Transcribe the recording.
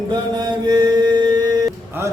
கனவே.